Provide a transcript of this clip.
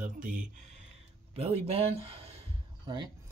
Of the belly band, right?